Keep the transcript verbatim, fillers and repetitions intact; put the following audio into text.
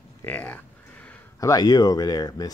Yeah. How about you over there, Miss?